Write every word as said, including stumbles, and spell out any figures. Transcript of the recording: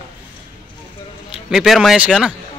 మీ పేరు మహేష్ గానా?